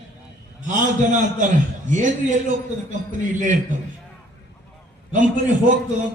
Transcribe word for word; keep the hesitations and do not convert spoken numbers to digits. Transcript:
ಭಾಳ ಜನ ಅಂತಾರೆ, ಏನ್ರಿ ಎಲ್ಲಿ ಹೋಗ್ತದೆ ಕಂಪನಿ, ಇಲ್ಲೇ ಇರ್ತದೆ ಕಂಪನಿ ಹೋಗ್ತದ.